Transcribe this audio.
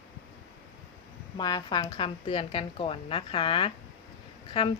มาฟังคำเตือนกันก่อนนะคะ คำ